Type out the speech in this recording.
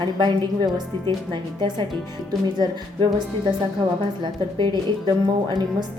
आणि बाइंडिंग व्यवस्थित येत नाही. त्यासाठी तुम्ही जर व्यवस्थित असा खवा भाजला तर पेढे एकदम मऊ आणि मस्त.